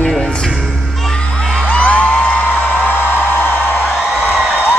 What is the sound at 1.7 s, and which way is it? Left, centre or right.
Music, left.